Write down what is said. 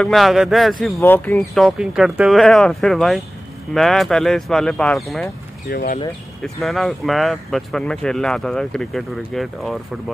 में आ गए थे ऐसी वॉकिंग टॉकिंग करते हुए। और फिर भाई मैं पहले इस वाले पार्क में, ये वाले, इसमें ना मैं बचपन में खेलने आता था क्रिकेट व्रिकेट और फुटबॉल।